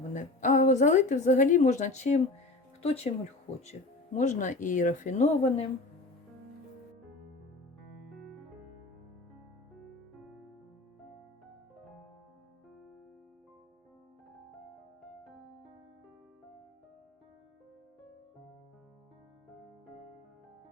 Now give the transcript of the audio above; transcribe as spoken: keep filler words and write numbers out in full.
А залити взагалі можна чим, хто чим хоче. Можна і рафінованим.